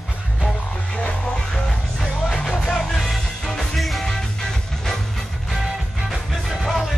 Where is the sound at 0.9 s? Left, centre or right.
Left.